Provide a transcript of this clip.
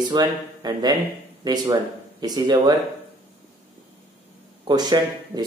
This one and then this one. This is our quotient, this.